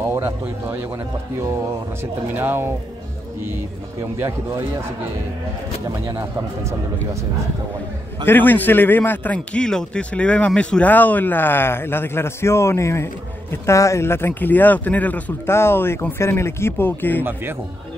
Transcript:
Ahora estoy todavía con el partido recién terminado y nos queda un viaje todavía, así que ya mañana estamos pensando en lo que va a ser Santiago Wanderers. Erwin se le ve más tranquilo, a usted se le ve más mesurado en las declaraciones, está en la tranquilidad de obtener el resultado, de confiar en el equipo. Que es más viejo.